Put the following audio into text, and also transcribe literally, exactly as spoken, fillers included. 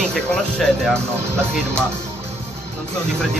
Che conoscete hanno la firma non solo di Freddie.